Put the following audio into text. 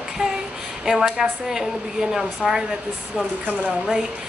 Okay, and like I said in the beginning, I'm sorry that this is going to be coming out late.